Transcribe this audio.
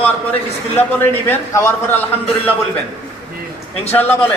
খাওয়ার পরে বিসমিল্লাহ বলে নিবেন, খাওয়ার পরে আলহামদুলিল্লাহ বলবেন ইনশাআল্লাহ। বলেন।